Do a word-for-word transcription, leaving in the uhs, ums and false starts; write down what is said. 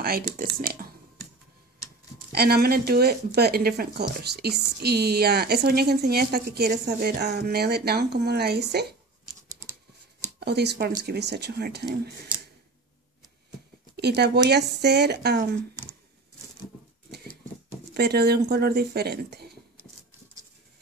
I did this nail. And I'm going to do it, but in different colors. Y, y uh, esa uña que enseñé es la que quiere saber um, nail it down, cómo la hice. Oh, these forms give me such a hard time. Y la voy a hacer, um, pero de un color diferente.